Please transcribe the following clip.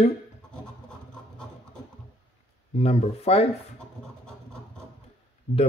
Number 5.